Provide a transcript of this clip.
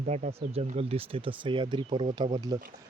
दाट असं जंगल दिसते. तर सह्याद्री पर्वतामधलं.